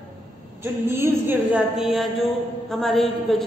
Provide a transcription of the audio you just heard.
जो लीव्स गिर जाती है, जो हमारे।